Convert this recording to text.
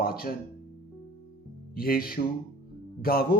वाचन। यीशु गावो।